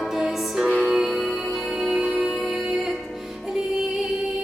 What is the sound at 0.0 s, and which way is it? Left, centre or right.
Music, centre.